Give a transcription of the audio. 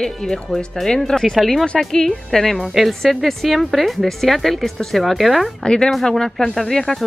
Y dejo esta dentro. Si salimos aquí, tenemos el set de siempre de Seattle, que esto se va a quedar. Aquí tenemos algunas plantas viejas,